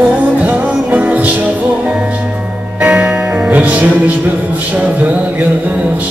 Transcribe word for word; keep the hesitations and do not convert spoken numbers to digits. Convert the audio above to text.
המחשבות אל שמש בחופשה ועל ירח.